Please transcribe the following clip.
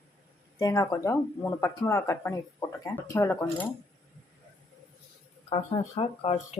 தேங்காய் கொஞ்சம், 3 பச்சை மிளகா கட் பண்ணி போட்டிருக்கேன். பச்சை கொஞ்சம், கசகசா 1/4.